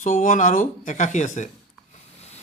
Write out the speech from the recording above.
54 আৰু 81 আছে।